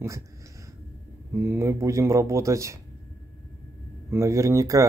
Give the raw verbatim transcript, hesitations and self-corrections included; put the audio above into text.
Мы будем работать наверняка.